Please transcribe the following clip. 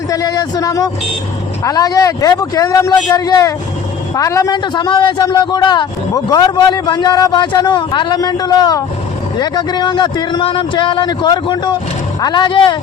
తెలియజేస్తున్నాము. అలాగే రేపు కేంద్రంలో జరిగే పార్లమెంటు సమావేశంలో కూడా గోర్బోలి బంజారా భాషను పార్లమెంటులో ఏకగ్రీవంగా తీర్మానం చేయాలని కోరుకుంటూ, అలాగే.